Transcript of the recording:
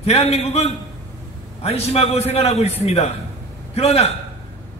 대한민국은 안심하고 생활하고 있습니다. 그러나